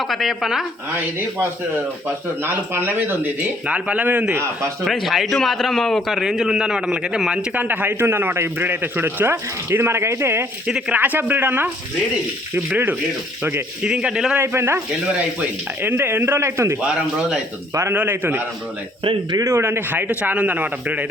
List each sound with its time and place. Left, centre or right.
0.0 s a man's voice: centre
1.4 s speech: right
3.7 s a man's voice: centre
4.9 s a man's voice: centre
7.5 s speech: right
10.7 s speech: centre
10.9 s a man's voice: right
13.8 s speech: centre
14.3 s speech: right
15.0 s speech: centre
15.8 s speech: right
16.8 s speech: centre
17.9 s a man's voice: right
19.5 s a man's voice: right